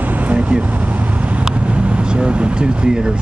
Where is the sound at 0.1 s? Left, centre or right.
Right.